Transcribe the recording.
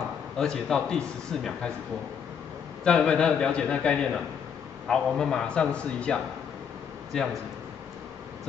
而且到第14秒开始播，这样有没有大家了解那个概念呢？好，我们马上试一下，这样子。